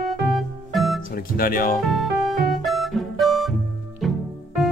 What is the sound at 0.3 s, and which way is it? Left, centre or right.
Music, centre.